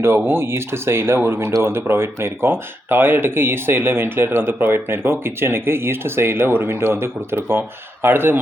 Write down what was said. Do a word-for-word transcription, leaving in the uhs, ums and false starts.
விண்டோவும் east சைடில் ஒரு window வந்து ப்ரொவைட் பண்ணியிருக்கோம். டாய்லெட்டுக்கு ஈஸ்ட் சைடில் வென்டிலேட்டர் வந்து ப்ரொவைட் பண்ணியிருக்கோம். கிச்சனுக்கு ஈஸ்ட் சைடில் ஒரு விண்டோ வந்து கொடுத்துருக்கோம். அடுத்து.